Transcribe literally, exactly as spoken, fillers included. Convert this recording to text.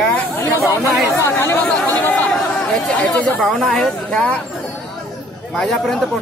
ज्या भावना आहेत, याच्या याच्या ज्या भावना आहेत ह्या माझ्यापर्यंत.